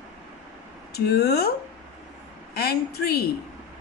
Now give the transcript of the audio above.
2 and 3.